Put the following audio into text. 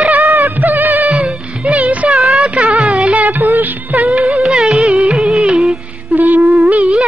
നിശാകാല പുഷ്പങ്ങൾ. വിണ്ണില.